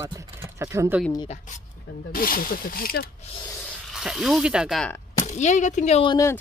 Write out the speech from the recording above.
같아. 자, 변덕입니다. 변덕이 그럴듯하죠? 자, 여기다가 이 아이 같은 경우는.